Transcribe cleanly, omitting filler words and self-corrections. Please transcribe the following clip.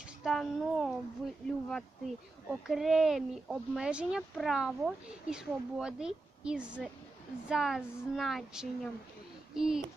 Встановлювати окремі обмеження права і свободи із зазначенням і.